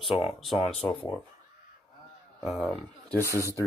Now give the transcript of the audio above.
So on and so forth. This is 3.